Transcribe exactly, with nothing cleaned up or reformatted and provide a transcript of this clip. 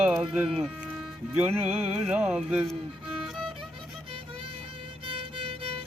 Aldın, gönül aldın.